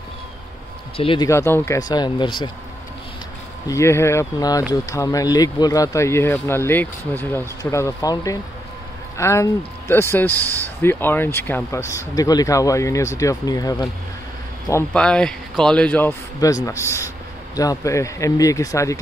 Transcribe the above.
चलिए दिखाता हूँ कैसा है अंदर से। ये है अपना जो था मैं लेक बोल रहा था, ये है अपना लेक, उसमें से छोटा सा fountain. And this is the orange campus. देखो लिखा हुआ है University of New Haven, Pompey College of Business, जहाँ पे MBA की सारी।